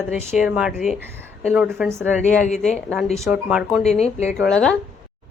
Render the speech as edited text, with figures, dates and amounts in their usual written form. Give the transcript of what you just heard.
ಆದರೆ ಶೇರ್ ಮಾಡಿರಿ. ಇಲ್ಲಿ ನೋಡಿರಿ ಫ್ರೆಂಡ್ಸ್, ರೆಡಿಯಾಗಿದೆ. ನಾನು ಡಿಶ್ ಔಟ್ ಮಾಡ್ಕೊಂಡೀನಿ ಪ್ಲೇಟ್ ಒಳಗೆ.